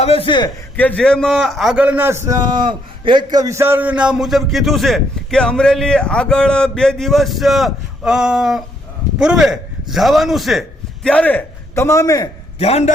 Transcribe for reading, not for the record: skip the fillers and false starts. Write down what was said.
આવે છે કે જેમાં આગળના એક વિચારના મુજબ કીધું છે કે અમરેલી આગળ 2 દિવસ પૂર્વે જવાનું છે, ત્યારે તમામે ધ્યાન.